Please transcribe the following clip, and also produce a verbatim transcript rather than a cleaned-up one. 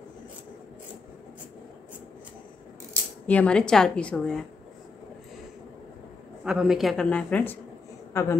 ये हमारे चार पीस हो गए हैं। अब हमें क्या करना है फ्रेंड्स, अब हम।